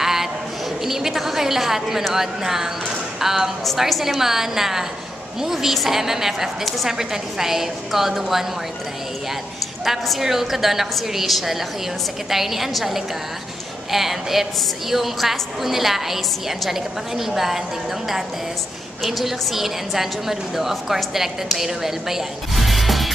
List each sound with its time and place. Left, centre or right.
0.0 s a sound: centre
0.8 s a woman's voice: centre
10.2 s a woman's voice: centre
19.0 s a woman's voice: centre